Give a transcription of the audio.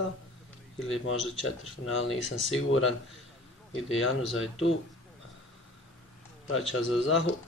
Ili možda četvrtfinale, nisam siguran. Ide Januzaj tu. Vraća za Zahu.